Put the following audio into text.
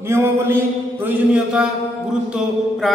নিয়মাবলী, প্রয়োজনীয়তা, গুরুত্ব প্রায়।